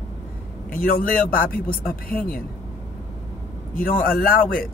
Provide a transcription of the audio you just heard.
And you don't live by people's opinion. You don't allow it.